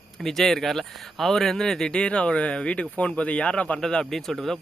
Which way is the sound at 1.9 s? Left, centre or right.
Left.